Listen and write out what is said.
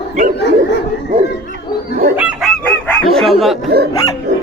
İnşallah.